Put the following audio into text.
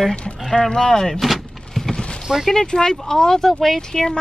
Our lives. We're gonna drive all the way to your